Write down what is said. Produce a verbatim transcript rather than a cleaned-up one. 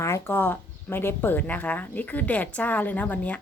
ก็ไม่ได้เปิดนะคะ นี่คือแดดจ้าเลยนะวันนี้